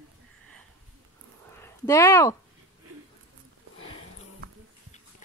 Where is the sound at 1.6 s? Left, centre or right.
Centre.